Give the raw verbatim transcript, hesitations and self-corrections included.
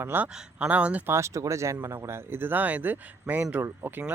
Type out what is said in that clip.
பண்ணலாம். ஆனால் வந்து பாஸ்ட்டு கூட ஜாயின் பண்ணக்கூடாது. இதுதான் இது மெயின் ரூல், ஓகேங்களா?